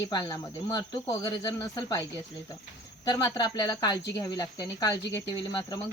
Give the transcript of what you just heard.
पालनामध्ये मरतूक वगैरे जर नसेल पाहिजे असले तर मात्र आपल्याला काळजी घ्यावी लागते आणि काळजी घेतेवेळी मात्र मग.